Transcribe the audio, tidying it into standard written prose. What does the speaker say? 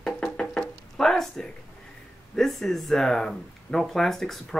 Plastic. This is no plastic surprise.